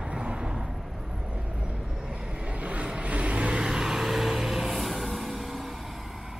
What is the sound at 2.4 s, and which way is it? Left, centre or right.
Vehicle, right.